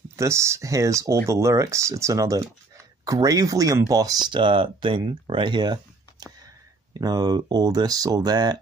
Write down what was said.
This has all the lyrics. It's another gravely embossed thing right here. You know, all this, all that.